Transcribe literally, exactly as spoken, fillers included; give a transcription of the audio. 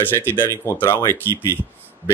A gente deve encontrar uma equipe.